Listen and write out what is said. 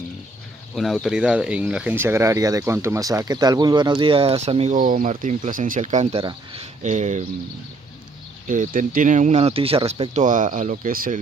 Una autoridad en la agencia agraria de Contumazá. ¿Qué tal? Muy buenos días, amigo Martín Plasencia Alcántara. Tiene una noticia respecto a lo que es